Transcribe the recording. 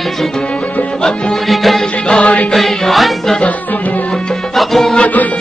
الجهود، وكوني كالجدار كي يعزز الصمود، فقوة.